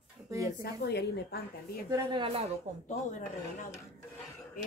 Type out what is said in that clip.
Y el saco de harina de pan también. Esto era regalado, con todo era regalado.